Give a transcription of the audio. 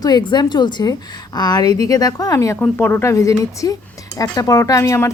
Exam চলছে। আর এইদিকে দেখো আমি এখন পরোটা ভেজে নিচ্ছি। একটা পরোটা আমি আমার